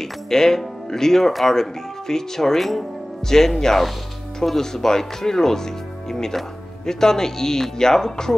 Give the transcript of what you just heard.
의 Real R&B featuring Jen Yarv, produced by Trilogy입니다. 일단은 이 Yarv.